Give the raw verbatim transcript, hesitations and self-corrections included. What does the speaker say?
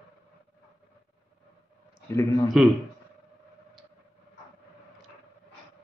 ಇಲ್ಲಿಗೆ. ಹ್ಞೂ.